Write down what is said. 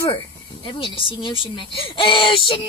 I'm gonna sing Ocean Man. Ocean.